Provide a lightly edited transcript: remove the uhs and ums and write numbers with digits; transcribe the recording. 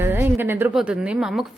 ఇంకా నిద్రపోతుంది. మా అమ్మకు.